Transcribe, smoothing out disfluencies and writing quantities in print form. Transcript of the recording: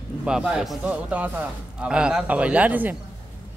Va, pues. Pues entonces, ahorita vamos a bailar. A bailar, dice.